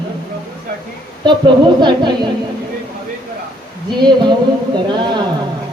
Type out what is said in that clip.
तर प्रभूसाठी जीवे भावे करा. जीवे भावून करा.